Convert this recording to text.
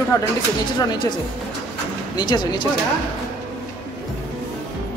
उठाओ डंडी से, नीचे से, नीचे से, नीचे से, नीचे से।